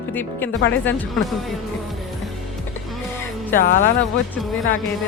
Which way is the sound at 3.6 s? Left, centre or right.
Left.